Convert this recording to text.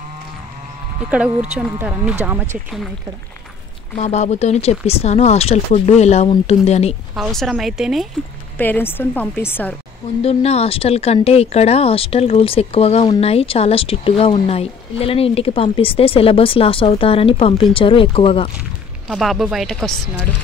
ఇక్కడ కూర్చొని ఉంటారు. అన్ని జామ చెట్లు ఉన్నాయి ఇక్కడ. మా బాబుతోని చెప్పిస్తాను హాస్టల్ ఫుడ్ ఎలా ఉంటుంది అని. అవసరమైతేనే పేరెంట్స్తో పంపిస్తారు. ముందున్న హాస్టల్ కంటే ఇక్కడ హాస్టల్ రూల్స్ ఎక్కువగా ఉన్నాయి, చాలా స్ట్రిక్ట్గా ఉన్నాయి. పిల్లలని ఇంటికి పంపిస్తే సిలబస్ లాస్ అవుతారని పంపించరు ఎక్కువగా. మా బాబు బయటకు వస్తున్నాడు.